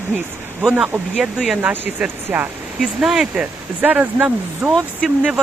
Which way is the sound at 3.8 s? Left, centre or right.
Right.